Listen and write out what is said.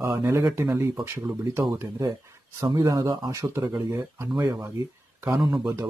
ನೆಲೆಗಟ್ಟಿನಲ್ಲಿ ಈ ಪಕ್ಷಗಳು ಬೆಳೀತಾ ಹೋಗುತ್ತೆ ಅಂದ್ರೆ ಸಂವಿಧಾನದ ಆಶೋತ್ತರಗಳಿಗೆ ಅನ್ವಯವಾಗಿ ಕಾನೂನುಬದ್ಧ.